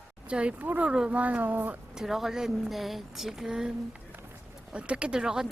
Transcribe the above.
저희 포로 로마노 들어가려 했는데 지금 어떻게 들어간지.